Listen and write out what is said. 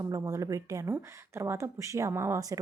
మొదలుపెట్టాను. తర్వాత పుష్య అమావాస్య.